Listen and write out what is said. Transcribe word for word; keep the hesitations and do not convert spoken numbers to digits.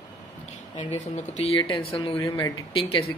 And guys हम लोग को तो ये टेंशन हो रही है हम एडिटिंग कैसे।